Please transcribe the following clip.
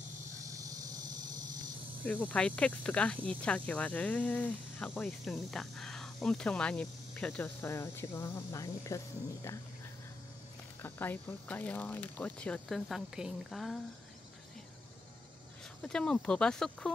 그리고 바이텍스가 2차 개화를 하고 있습니다. 엄청 많이 펴줬어요. 지금 많이 폈습니다. 가까이 볼까요? 이 꽃이 어떤 상태인가 보세요. 어쩌면 버바스크.